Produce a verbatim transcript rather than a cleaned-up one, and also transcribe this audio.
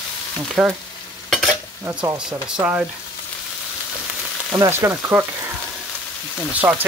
Okay, that's all set aside. And that's gonna cook. I'm gonna saute.